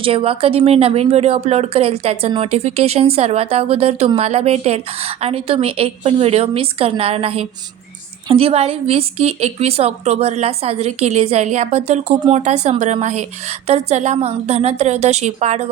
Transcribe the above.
जेव्हा कधी मी नवीन video upload करेल त्याचं नोटिफिकेशन सर्वात अगोदर तुम्हाला भेटेल आणि तुम्ही एक पण व्हिडिओ मिस करणार नाही. दिवाळी 20 की 21 ऑक्टोबरला साजरी केली जाईल याबद्दल खूप मोठा संभ्रम आहे. तर चला मग धनत्रयोदशी, पाडवा.